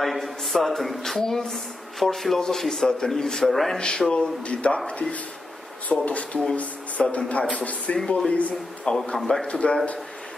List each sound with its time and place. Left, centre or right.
0.0 s speech: centre
2.3 s a man's voice: centre
3.7 s a man's voice: left
4.1 s speech: left
5.9 s speech: left
8.9 s a man's voice: left
9.2 s a man's voice: centre
9.5 s a man's voice: left